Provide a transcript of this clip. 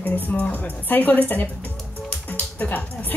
です。もう最高でしたねとか。